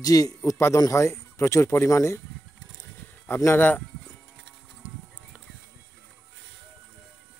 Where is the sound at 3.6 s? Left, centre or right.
Left.